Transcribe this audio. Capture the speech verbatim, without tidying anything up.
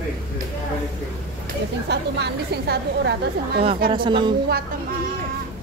Ya sing satu manis, sing satu ora, terus sing manis. Wah, aku ora seneng. Kuat, Mas.